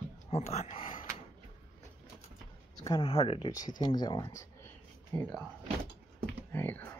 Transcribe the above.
Hold on. It's kind of hard to do two things at once. Here you go. There you go.